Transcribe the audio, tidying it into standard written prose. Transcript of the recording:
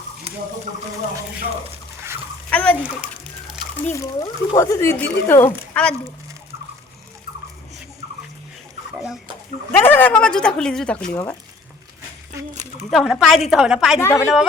আবার দিব দিব। তুই কত তুই দিলি তো। আবার দিব। দাঁড়া দাঁড়া বাবা, জুতা খুলি, জুতা খুলি বাবা। দিতে হবে না, পায়ে দিতে হবে না, পায়ে দিতে হবে না বাবা।